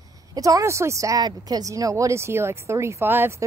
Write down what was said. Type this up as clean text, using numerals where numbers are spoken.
It's honestly sad because, you know, what is he, like 35,